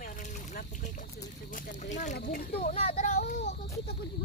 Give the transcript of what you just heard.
Meron na po kayo kung sinusubukan. Na, nabugto na dara oh, kita ko.